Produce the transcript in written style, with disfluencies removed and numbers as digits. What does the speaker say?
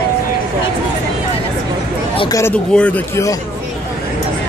Olha a cara do gordo aqui, ó.